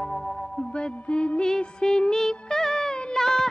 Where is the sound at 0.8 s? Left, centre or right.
Left.